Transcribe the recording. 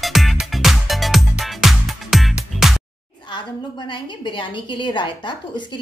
आज हम लोग बनाएंगे बिरयानी के लिए रायता। तो इसके